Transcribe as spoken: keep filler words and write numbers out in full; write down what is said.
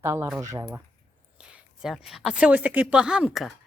Стала рожева. Ця. А це ось такий поганка.